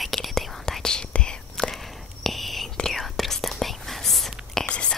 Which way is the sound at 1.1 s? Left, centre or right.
Left.